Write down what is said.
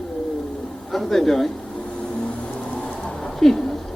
What are they doing? Feeding.